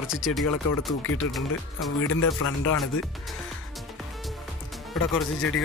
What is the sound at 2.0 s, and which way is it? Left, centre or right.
Speech, left.